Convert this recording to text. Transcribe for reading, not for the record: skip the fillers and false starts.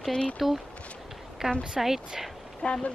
22 campsites.